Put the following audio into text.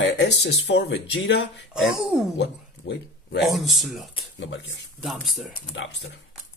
SS4 Vegeta and what? Wait, red. Onslaught. Nobody cares. Dumpster. Dumpster.